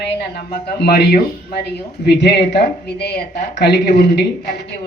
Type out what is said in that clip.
నమ్మకం మరియు విధేయత కలిగి ఉండి.